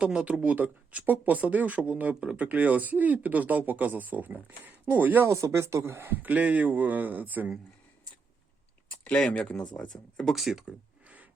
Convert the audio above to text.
На трубу так чпок посадив, щоб воно приклеїлось, і підождав, поки засохне. Ну, я особисто клеїв цим клеєм, як він називається, епоксидкою.